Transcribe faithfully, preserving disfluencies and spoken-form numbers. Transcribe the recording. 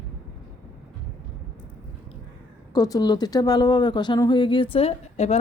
কচুরলতিটা ভালোভাবে কষানো হয়ে গিয়েছে। এবার।